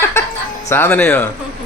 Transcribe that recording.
சாதனையோ?